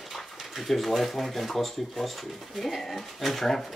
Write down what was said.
It gives lifelink and +2/+2. Yeah. And trample.